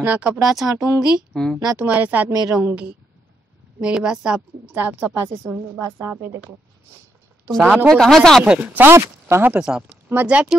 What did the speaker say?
ना कपड़ा छांटूंगी, ना तुम्हारे साथ में रहूंगी। मेरी बात साफ साफ सफा से सुन लो, बात साफ है। देखो तुम सांप है? कहाँ सांप है? सांप कहाँ पे सांप? मजाक क्यों?